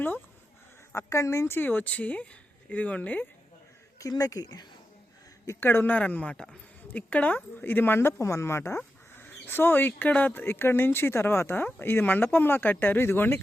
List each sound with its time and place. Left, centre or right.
0.9 s speech: left
1.5 s speech: left
3.9 s speech: left
5.5 s speech: left